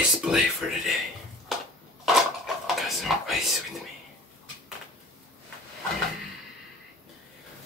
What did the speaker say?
Display for today. Got some ice with me.